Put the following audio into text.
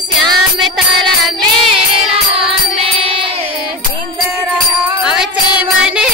श्याम तारा मेला में। आवे मन।